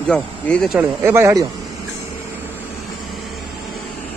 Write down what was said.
जाओ यहीं से चढ़ जाओ। ए भाई हट जाओ।